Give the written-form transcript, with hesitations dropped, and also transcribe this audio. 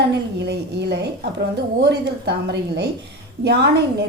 அணில் இலை, அப்புறம் வந்து ஓரிதழ் தாமரை இலை, யானை.